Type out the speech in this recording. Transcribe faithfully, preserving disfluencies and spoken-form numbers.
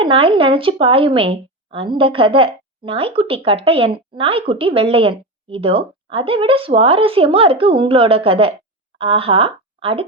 நாயின்னு நினச்சி பாயுமே அந்த கதை. நாய்க்குட்டி கட்டையன், நாய்க்குட்டி வெள்ளையன். இதோ அதை விட சுவாரஸ்யமாக இருக்கு உங்களோட கதை. ஆஹா, அடுத்த.